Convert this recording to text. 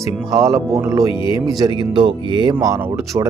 సింహాల బోనులో ఏమి జరిగిందో ఏ మానవుడు చూడలేడు.